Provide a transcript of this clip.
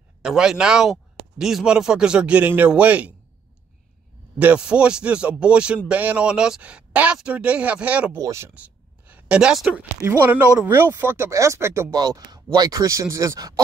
And right now, these motherfuckers are getting their way. They've forced this abortion ban on us after they have had abortions. And that's the, you want to know the real fucked up aspect about white Christians is,